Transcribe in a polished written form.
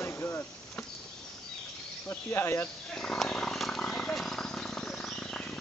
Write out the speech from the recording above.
My God. कति आयो यार।